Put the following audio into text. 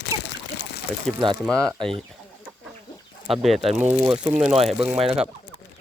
ไปคลิปหน้าจะมา อัปเดตไอ้หมูซุ่มน้อยๆให้เบิ่งใหม่นะครับ